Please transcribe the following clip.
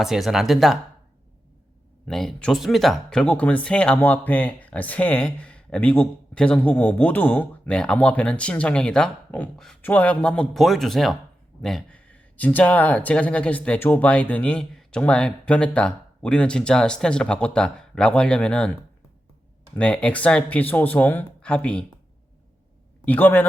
과세해서는 안 된다. 네, 좋습니다. 결국 그러면 새 암호화폐, 새 미국 대선 후보 모두 네, 암호화폐는 친성향이다. 좋아요. 그럼 한번 보여주세요. 네, 진짜 제가 생각했을 때 조 바이든이 정말 변했다. 우리는 진짜 스탠스를 바꿨다 라고 하려면은 네, XRP 소송 합의 이거면은.